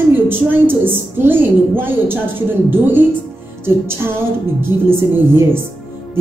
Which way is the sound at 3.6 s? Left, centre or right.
Right.